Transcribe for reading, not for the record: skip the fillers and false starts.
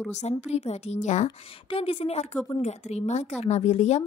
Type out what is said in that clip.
Urusan pribadinya. Dan di sini Argo pun gak terima karena William.